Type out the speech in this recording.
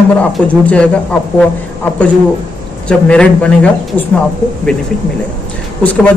Number आपको जुड़ जाएगा, आपको आपका जो जब मेरिट बनेगा उसमें आपको बेनिफिट मिलेगा। उसके बाद।